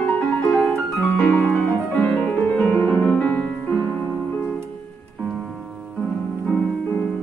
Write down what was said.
(no speech)